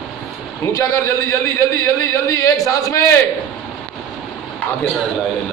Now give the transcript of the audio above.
ऊंचा कर, जल्दी जल्दी जल्दी जल्दी जल्दी, एक सांस में। आंखें।